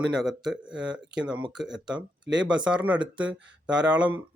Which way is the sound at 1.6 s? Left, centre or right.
Centre.